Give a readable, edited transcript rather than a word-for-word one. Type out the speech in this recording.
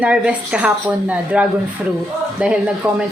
Harvest kahapon na dragon fruit dahil nag-comment.